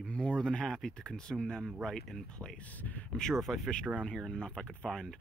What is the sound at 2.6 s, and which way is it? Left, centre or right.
Speech, left.